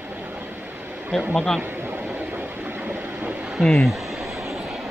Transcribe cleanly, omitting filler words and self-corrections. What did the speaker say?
Ayo makan.